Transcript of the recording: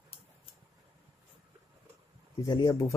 तो चलिए अब।